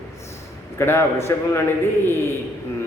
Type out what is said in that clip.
ఇక్కడ వృషభం అనేది.